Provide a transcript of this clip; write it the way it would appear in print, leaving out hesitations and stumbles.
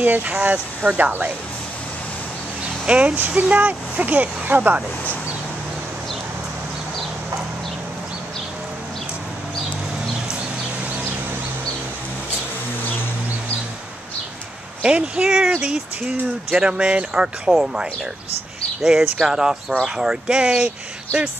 Has her dollies. And she did not forget her bonnet. And here these two gentlemen are coal miners. They just got off for a hard day. They're